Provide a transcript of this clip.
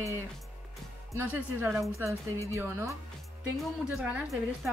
No sé si os habrá gustado este vídeo o no. Tengo muchas ganas de ver esta